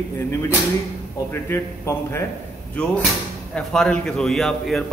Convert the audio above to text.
Pneumatically operated pump है जो FRL के थ्रू, ये आप एयर।